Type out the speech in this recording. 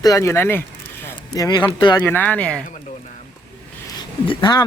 เตือนอยู่นะนี่ เนี่ยมีคำเตือนอยู่นะเนี่ย ให้มันโดนน้ำ ห้าม